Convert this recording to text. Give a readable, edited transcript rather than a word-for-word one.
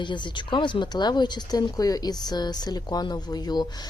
Язичком, з металевою частинкою і з силіконовою.